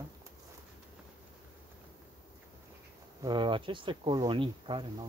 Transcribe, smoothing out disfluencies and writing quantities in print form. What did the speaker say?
Aceste colonii care n-au